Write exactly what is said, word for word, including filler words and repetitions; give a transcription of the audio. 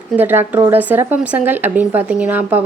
இந்த டிராக்டரோட சிறப்பம்சங்கள் அப்படின்னு பார்த்தீங்கன்னா.